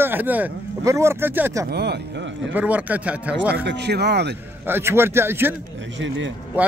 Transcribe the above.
حنا بالورقة تاعتها. هاي هاي. بالورقة تاعتها. واخا. داك الشيء ناضي. تشوار تاع عجل. عجل.